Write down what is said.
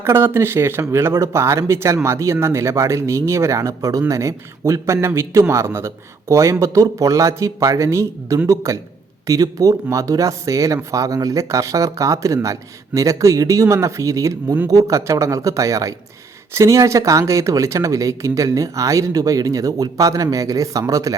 കർക്കടകത്തിന് ശേഷം വിളവെടുപ്പ് ആരംഭിച്ചാൽ മതിയെന്ന നിലപാടിൽ നീങ്ങിയവരാണ് പൊടുന്നനെ ഉൽപ്പന്നം വിറ്റുമാറുന്നത്. കോയമ്പത്തൂർ, പൊള്ളാച്ചി, പഴനി, ദിണ്ടുക്കൽ, തിരുപ്പൂർ, മധുര, സേലം ഭാഗങ്ങളിലെ കർഷകർ കാത്തിരുന്നാൽ നിരക്ക് ഇടിയുമെന്ന ഭീതിയിൽ മുൻകൂർ കച്ചവടങ്ങൾക്ക് തയ്യാറായി. ശനിയാഴ്ച കാങ്കയത്ത് വെളിച്ചെണ്ണ വില ക്വിന്റലിന് 1000 രൂപ ഇടിഞ്ഞത് ഉൽപ്പാദന മേഖലയെ സമ്മർദ്ദത്തിലാക്കി.